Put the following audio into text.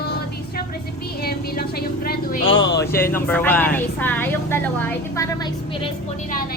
Di syempre si PM bilang siya yung graduate. Oo, siya yung number Sa kanya na one. isa, yung dalawa, hindi para ma-experience po ni nanay.